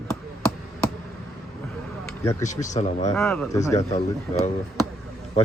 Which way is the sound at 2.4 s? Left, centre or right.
Left.